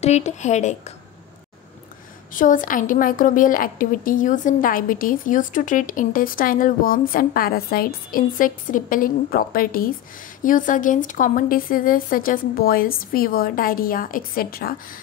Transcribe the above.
Treat headache. Shows antimicrobial activity, used in diabetes, used to treat intestinal worms and parasites, insects repelling properties, used against common diseases such as boils, fever, diarrhea, etc.